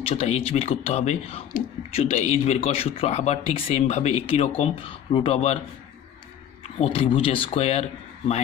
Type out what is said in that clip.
উচ্চতা এইচ বের করতে হবে। উচ্চতা এইচ বের করার সূত্র আবার ঠিক সেমভাবে একই রকম, রুট ওভার অতিভুজ স্কোয়ার।